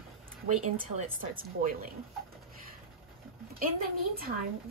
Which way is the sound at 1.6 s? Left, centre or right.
Right.